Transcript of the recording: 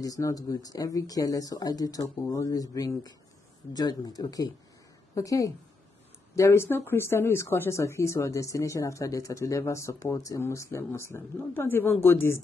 It's not good. Every careless or idle talk will always bring judgment. Okay. Okay. There is no Christian who is cautious of his or her destination after death that will ever support a Muslim. No, don't even go this.